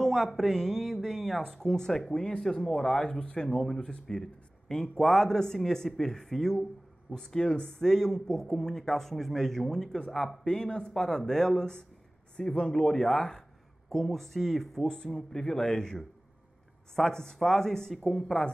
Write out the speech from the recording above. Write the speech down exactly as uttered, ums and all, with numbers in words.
Apreendem as consequências morais dos fenômenos espíritas. Enquadra-se nesse perfil os que anseiam por comunicações mediúnicas apenas para delas se vangloriar como se fossem um privilégio. Satisfazem-se com o prazer.